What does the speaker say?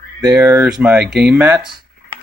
There's my game mat.